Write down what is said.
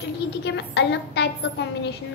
की थी कि मैं अलग टाइप का कॉम्बिनेशन।